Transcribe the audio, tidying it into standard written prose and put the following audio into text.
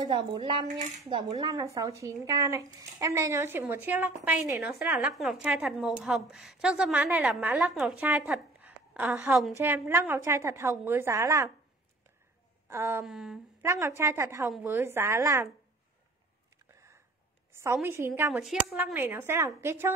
Giờ 45 nha, giờ 45 là 69k này. Em đây nó chị một chiếc lắc tay này, nó sẽ là lắc ngọc trai thật màu hồng. Trong số mã này là mã lắc ngọc trai thật hồng cho em, lắc ngọc trai thật hồng với giá là lắc ngọc trai thật hồng với giá là 69k một chiếc. Lắc này nó sẽ là cái chốt.